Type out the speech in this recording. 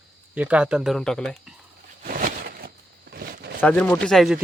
एका हाताने धरून टाकलाय. साजन मोठी साईज येते.